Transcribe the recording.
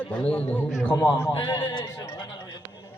ભલે. ખમા. એ સભાના.